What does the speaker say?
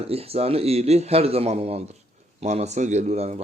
İhsanı, iyiliği her zaman olandır. Manasına geliyor yani.